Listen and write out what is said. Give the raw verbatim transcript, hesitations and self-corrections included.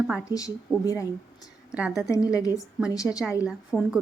पाठीशी उभी राहीन. राधाताईंनी लगेच मनीषाच्या आईला फोन करून.